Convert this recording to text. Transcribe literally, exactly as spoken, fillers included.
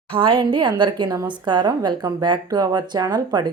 Hi అండి, అందరికీ నమస్కారం. Welcome back to our channel పడి.